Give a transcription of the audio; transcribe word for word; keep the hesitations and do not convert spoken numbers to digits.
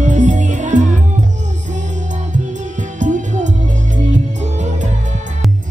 Sliramu sing lagi butuh.